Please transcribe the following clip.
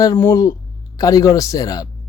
মূল কারিগর হচ্ছে এরা।